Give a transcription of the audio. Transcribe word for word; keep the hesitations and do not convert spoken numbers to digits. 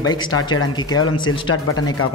Bike start చేయడానికి కేవలం self start బటనే కాకుండా.